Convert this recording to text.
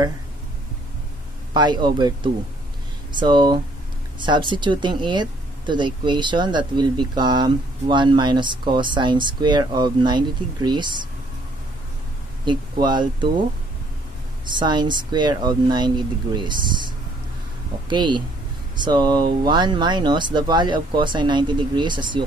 Pi over 2. So, substituting it to the equation, that will become 1 minus cosine square of 90 degrees equal to sine square of 90 degrees. Okay, so 1 minus the value of cosine 90 degrees, as you